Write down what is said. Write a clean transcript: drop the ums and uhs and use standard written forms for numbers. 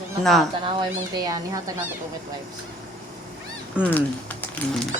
Na. Tanaway mong tiyan, nihatag nato og wet wipes.